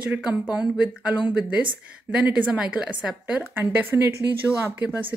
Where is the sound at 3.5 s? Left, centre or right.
Right.